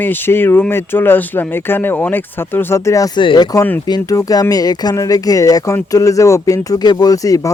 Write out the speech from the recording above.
সেই রুমে চলে আসলাম। এখানে অনেক ছাত্রছাত্রী আছে। এখন পিন্টুকে আমি এখানে রেখে এখন চলে যাব। পিন্টুকে বলছি।